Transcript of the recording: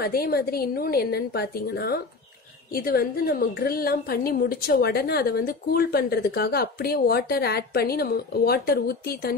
அதே மாதிரி இன்னொன்று என்னன்னு பார்த்தீங்கன்னா, இது வந்து நம்ம கிரில்லாம் பண்ணி முடிச்ச உடனே அதை வந்து கூல் பண்ணுறதுக்காக அப்படியே வாட்டர் ஆட் பண்ணி நம்ம வாட்டர் ஊற்றி தண்ணி.